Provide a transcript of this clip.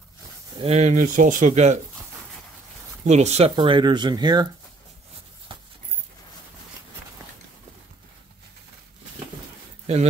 And it's also got little separators in here. And